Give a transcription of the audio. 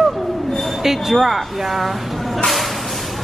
It dropped, y'all.